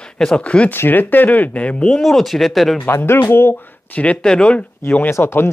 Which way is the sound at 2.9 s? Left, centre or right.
Left.